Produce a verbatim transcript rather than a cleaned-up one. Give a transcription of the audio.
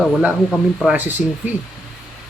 Wala ho kaming processing fee.